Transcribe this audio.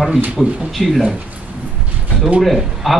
8월 29일 국치일 날 서울에